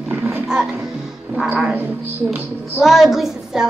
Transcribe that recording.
Well, at least it sounds.